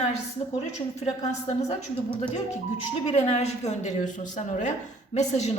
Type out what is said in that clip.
Enerjisini koruyor. Çünkü frekanslarınız var. Çünkü burada diyor ki güçlü bir enerji gönderiyorsun sen oraya. Mesajını.